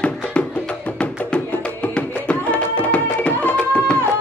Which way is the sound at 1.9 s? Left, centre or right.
Left.